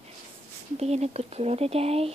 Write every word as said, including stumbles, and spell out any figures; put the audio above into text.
Being a good girl today.